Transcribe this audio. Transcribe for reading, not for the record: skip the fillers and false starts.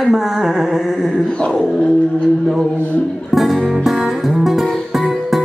Mine. Oh no.